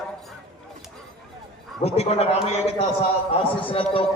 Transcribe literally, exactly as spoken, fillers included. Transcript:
గుత్తికొండ రామయోగిత ఆశీస్సులతో.